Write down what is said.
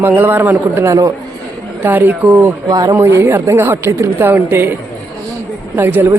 మంగళవారం అనుకుంటున్నాను. తారీఖు వారము ఏమి అర్థం కావట్లేదు తిరుగుతూ ఉంటే. నాకు జలుబు.